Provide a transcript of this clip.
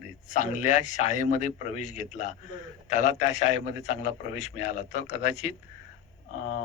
चांगल्या शाळेमध्ये प्रवेश घेतला, त्याला त्या शाळेमध्ये चांगला प्रवेश मिळाला तर कदाचित.